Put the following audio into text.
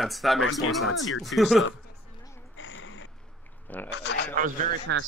That makes more sense. Tier 2 sub. I was very passive.